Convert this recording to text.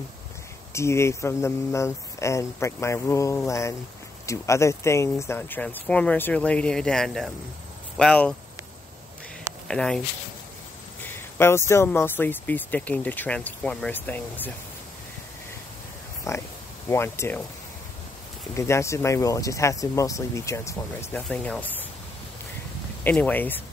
deviate from the month and break my rule and do other things, not Transformers related, and, well, but I will still mostly be sticking to Transformers things if I want to. Because that's just my rule, it just has to mostly be Transformers, nothing else. Anyways.